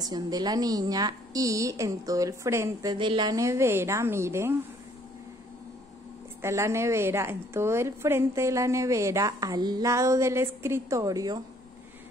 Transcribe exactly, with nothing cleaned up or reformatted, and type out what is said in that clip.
De la niña y en todo el frente de la nevera, miren, está la nevera, en todo el frente de la nevera, al lado del escritorio.